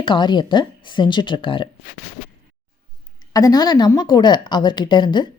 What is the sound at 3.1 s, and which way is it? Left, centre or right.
Speech, centre.